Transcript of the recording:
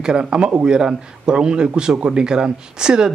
Karaan ama ugu yaraan wax uun ay kusoo kordhin karaan sida.